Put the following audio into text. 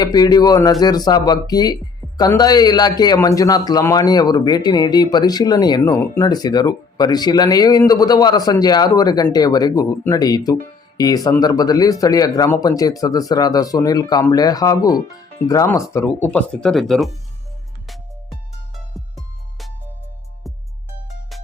PDO Nazeer Sab ಅಕ್ಕಿ, ಕಂದಾಯ ಇಲಾಖೆಯ ಮಂಜುನಾಥ್ ಲಮಾಣಿ ಅವರು ಭೇಟಿ ನೀಡಿ ಪರಿಶೀಲನೆಯನ್ನು ನಡೆಸಿದರು. ಪರಿಶೀಲನೆಯು ಇಂದು ಬುಧವಾರ ಸಂಜೆ 6:30 ಗಂಟೆಯವರೆಗೂ ನಡೆಯಿತು. ಈ ಸಂದರ್ಭದಲ್ಲಿ ಸ್ಥಳೀಯ ಗ್ರಾಮ ಪಂಚಾಯತ್ ಸದಸ್ಯರಾದ ಸುನಿಲ್ ಕಾಂಬ್ಳೆ ಹಾಗೂ ಗ್ರಾಮಸ್ಥರು ಉಪಸ್ಥಿತರಿದ್ದರು.